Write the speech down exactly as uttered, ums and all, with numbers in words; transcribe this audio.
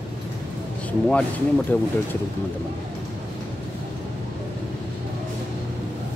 Semua di sini model-model jeruk teman-teman.